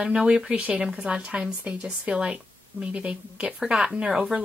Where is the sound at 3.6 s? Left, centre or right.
Right.